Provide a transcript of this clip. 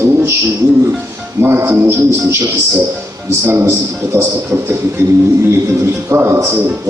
Того, що ви маєте можливість навчатися в Національному інституті Полтавського політехніки імені Юрія Кондратюка, і це.